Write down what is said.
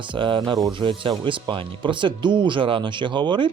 народжується в Іспанії. Про це дуже рано ще говорити.